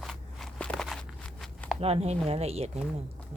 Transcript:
ร่อนให้เนื้อละเอียดนิดหนึ่ง